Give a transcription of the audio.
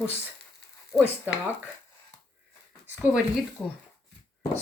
Ось так. Сковорідку.